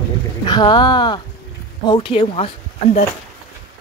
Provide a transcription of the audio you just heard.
हाँ बहुत ही है वहाँ अंदर।